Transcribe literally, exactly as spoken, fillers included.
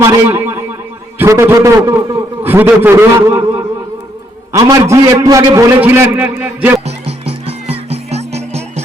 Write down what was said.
আমার এই ছোট ছোট খুদে পড়ুয়া, আমার জি একটু আগে বলেছিলেন যে।